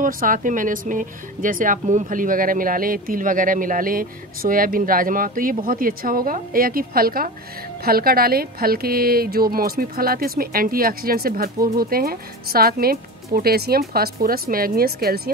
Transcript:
और साथ में मैंने उसमें जैसे आप मूंगफली वगैरह मिला लें, तिल वगैरह मिला लें, सोयाबीन, राजमा, तो ये बहुत ही अच्छा होगा। या कि फल का डालें, फल के जो मौसमी फल आते हैं उसमें एंटीऑक्सीडेंट से भरपूर होते हैं, साथ में potassium, phosphorus, manganese, calcium.